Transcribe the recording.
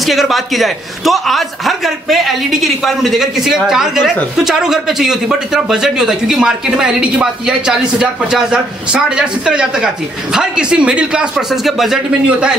की अगर बात की जाए तो आज हर घर पे एलईडी की रिक्वायरमेंट होती है। अगर किसी का चार घर है तो चारों घर पे चाहिए होती है, बट इतना बजट नहीं होता, क्योंकि मार्केट में एलईडी की बात की जाए 40,000, 50,000, 60,000, 70,000 तक आती है। हर किसी middle class person के बजट में नहीं होता।